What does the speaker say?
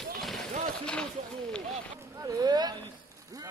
Là, c'est bon, surtout. Allez.